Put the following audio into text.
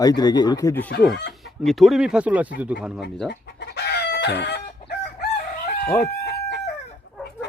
아이들에게 이렇게 해주시고, 이게 도레미파솔라시도도 가능합니다. 자, 아.